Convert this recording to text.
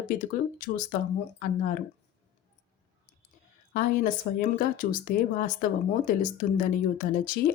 పితికి చూస్తాము అన్నారు. ఆయన స్వయంగా చూస్తే వాస్తవము తెలుస్తుందనియు తలచి.